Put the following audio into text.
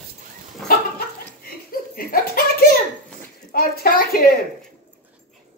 Attack him! Attack him!